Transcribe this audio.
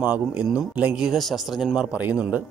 എന്നും ലൈംഗിക ശാസ്ത്രജ്ഞന്മാർ പറയുന്നുണ്ട്.